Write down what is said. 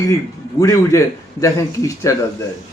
ঘুরে উঠে দেখেন কি স্ট্যাটাস দেয়।